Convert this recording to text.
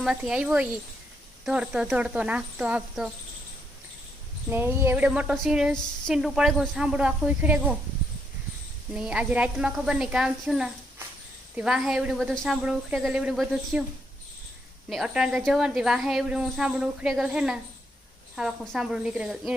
માંથી આવ્યો એ દોડતો દોડતો નાખતો આપતો ને એ એવડે મોટો સીંડું પડે ગયું, સાંભળો આખું ઉખડે ગયું. ને આજે રાતમાં ખબર નહીં કામ થયું ને તે વાહે એવડું બધું સાંભળું ઉખડે ગયેલ, એવડું બધું થયું. ને અટાણે તો જવાનું તે વાહે એવડું સાંભળું ઉખડે ગયેલ હે ને, આખું સાંભળું નીકળે ગયેલ.